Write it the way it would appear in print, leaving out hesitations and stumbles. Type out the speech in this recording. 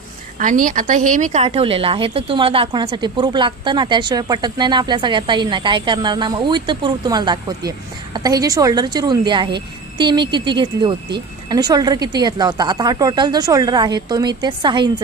आणि आता हे मी का ठेवलेलं आहे तर तुम्हाला दाखवण्यासाठी. प्रूफ लागतं ना, त्याशिवाय पटत नाही ना आपल्या सगळ्या ताईंना, काय करणार ना मग. इथं प्रूफ तुम्हाला दाखवते. आता हे जी शोल्डरची रुंदी आहे ती मी किती घेतली होती आणि शोल्डर किती घेतला होता. आता हा टोटल जो शोल्डर आहे तो मी इथे 6 इंच.